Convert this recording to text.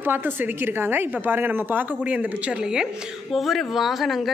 பார்த்து செதுக்கியிருக்காங்க. இப்போ பாருங்கள், நம்ம பார்க்கக்கூடிய இந்த பிக்சர்லேயே ஒவ்வொரு வாகனங்கள்.